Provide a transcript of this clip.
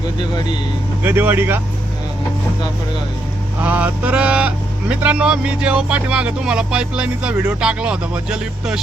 गदेवाडी. गदेवाडी का? चापडगाव. हा, तर मित्रांनो, मी जेव्हा पाठीमागं तुम्हाला पाईपलाईनीचा व्हिडिओ टाकला होता बा, जलयुक्त.